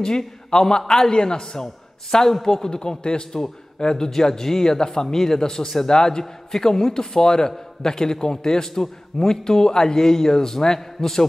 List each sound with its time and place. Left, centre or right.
0.5 s a man's voice: left
2.7 s a man's voice: left